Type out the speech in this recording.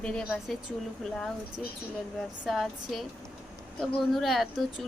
পাশে চুল খোলা হচ্ছে, চুলের ব্যবসা আছে। তো বন্ধুরা, এত চুল।